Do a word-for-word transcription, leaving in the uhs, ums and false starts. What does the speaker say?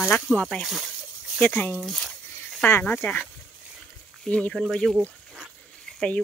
ลักหัวไป เฮ็ดให้ ป้าเนาะจ้ะ ปีนี้เพิ่นบ่อยู่ ไปอยู่